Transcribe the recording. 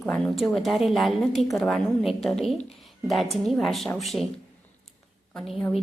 જો વધારે લાલ નથી કરવાનું, નહીંતર એ દાજની વાસ આવશે. અને હવે